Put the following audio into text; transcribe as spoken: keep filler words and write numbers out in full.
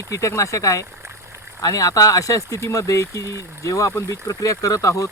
कीटकनाशक आहे आणि आता अशा स्थितीमध्ये की जेव्हा आपण बीज प्रक्रिया करत आहोत.